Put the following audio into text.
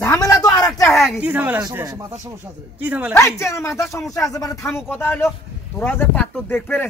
ঝামেলা তো আরেকটা হয়ে গেছে। কি ঝামেলা হচ্ছে? মাথার সমস্যা আছে। কি ঝামেলা? এই চেনা মাথার সমস্যা আছে মানে থামো, কথা হলো তোরা যে পাত্র দেখবে।